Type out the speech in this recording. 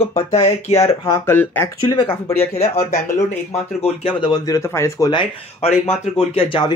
को पता है कि यार हाँ कल एक्चुअली में काफी बढ़िया खेला है। और बैंगलोर ने एकमात्र गोल किया, मतलब 1-0 था final score line, और एकमात्र गोल किया जावी।